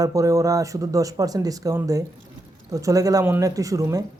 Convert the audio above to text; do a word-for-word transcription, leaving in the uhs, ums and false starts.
তারপরে ওরা শুধু দশ পার্সেন্ট ডিসকাউন্ট দেয়। তো চলে গেলাম অন্য একটি শোরুমে।